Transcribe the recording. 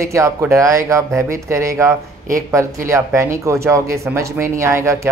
कि आपको डराएगा, भयभीत करेगा, एक पल के लिए आप पैनिक हो जाओगे, समझ में नहीं आएगा क्या।